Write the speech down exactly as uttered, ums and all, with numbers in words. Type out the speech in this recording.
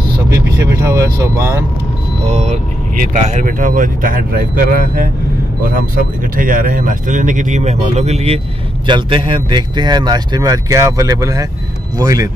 सभी पीछे बैठा हुआ है सोबान और ये ताहिर बैठा हुआ है जी, ताहिर ड्राइव कर रहा है और हम सब इकट्ठे जा रहे हैं नाश्ता लेने के लिए मेहमानों के लिए। चलते हैं, देखते हैं नाश्ते में आज क्या अवेलेबल है, वही लेते।